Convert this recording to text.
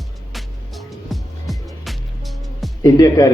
ഇന്ത്യക്കാർ.